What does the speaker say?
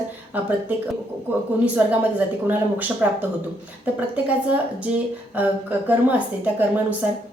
प्रत्येक कोणी स्वर्गामध्ये जाते, कोणाला मोक्ष प्राप्त होतो. तर प्रत्येकाचं जे कर्म असते त्या कर्मानुसार.